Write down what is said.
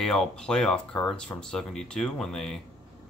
AL playoff cards from 72 when they